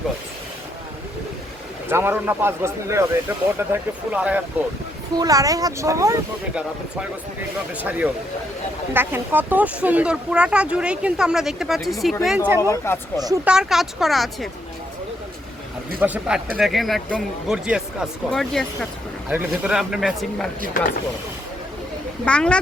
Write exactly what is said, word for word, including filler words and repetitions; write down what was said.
গজ। জামার ওড়না পাঁচ গজ নিলেই হবে। এটা বড়টা থাকবে ফুল আড়াই হাত বড়। ফুল আড়াই হাত বহর। বেটার আপনি ছয় গজ থেকে এগুলো আপনি শাড়ি হবে। দেখেন কত সুন্দর, পুরাটা জুড়েই কিন্তু আমরা দেখতে পাচ্ছি এগুলো পুরোটাই all sequence এবং over কাজ করা। সুতার কাজ করা আছে। আর দুই পাশে পাটটা দেখেন, একদম গর্জিয়াস কাজ করা। গর্জিয়াস কাজ করা। আর এগুলো ভেতরে আপনি ম্যাচিং মাল্টির কাজ করা। বাংলা।